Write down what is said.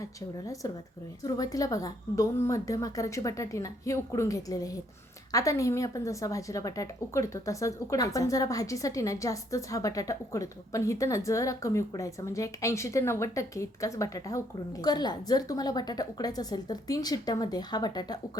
आजच्या व्हिडिओला सुरुवात करूया. सुरुवातीला बघा, दोन मध्यम आकाराची बटाटी ना ही उकडून घेतलेले आहेत. आता नेहमी आपण जसा भाजीला बटाटा उकडतो तसाच उकडायचा. आपण जरा भाजीसाठी ना जास्तच हा बटाटा उकडतो, पण इथं ना जरा कमी उकडायचा, म्हणजे एक 80 ते 90% इतकाच बटाटा हा उकडून कुकरला जर तुम्हाला बटाटा उकडायचा असेल तर 3 शिट्ट्यामध्ये हा बटाटा.